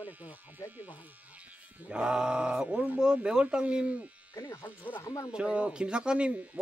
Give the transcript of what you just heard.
야, 오늘 뭐 매월당님, 저 김작가님.